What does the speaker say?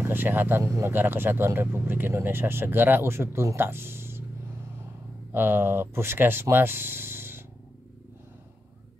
Kesehatan Negara Kesatuan Republik Indonesia segera usut tuntas Puskesmas.